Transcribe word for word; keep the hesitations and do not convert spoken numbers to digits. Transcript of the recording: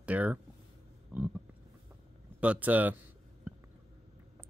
There. But uh,